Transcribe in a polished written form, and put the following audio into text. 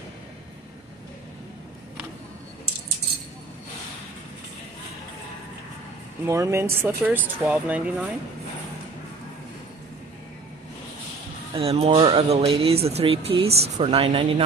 More men's slippers, $12.99. And then more of the ladies, the three-piece for $9.99.